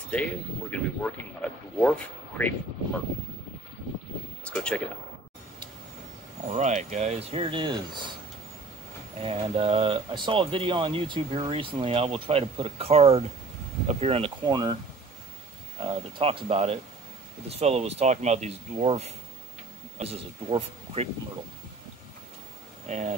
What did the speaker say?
Today we're going to be working on a dwarf crape myrtle. Let's go check it out. All right, guys, here it is. And I saw a video on YouTube here recently. I will try to put a card up here in the corner that talks about it. But this fellow was talking about these dwarf, this is a dwarf crape myrtle. And